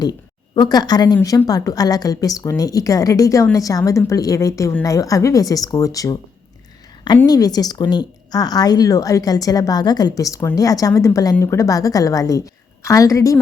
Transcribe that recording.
ఒక అర నిమిషం పాటు అలా కలిపేసుకొని ఇక రెడీగా ఉన్న చామదుంపలు ఏవైతే ఉన్నాయో అవి వేసేసుకోవచ్చు. అన్నీ వేసేసుకొని ఆ ఆయిల్లో అవి కలిసేలా బాగా కలిపేసుకోండి. ఆ చామదుంపలన్నీ కూడా బాగా కలవాలి. ఆల్రెడీ.